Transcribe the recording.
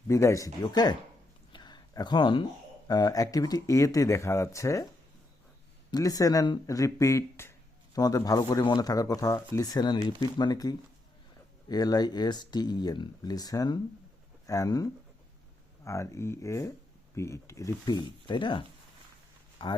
বিদায় শিখি। ওকে, এখন অ্যাক্টিভিটি এতে দেখা যাচ্ছে listen and repeat. তোমাদের ভালো করে মনে থাকার কথা, listen and repeat মানে কি? LISTEN, listen, and REAPET, repeat, তাই না?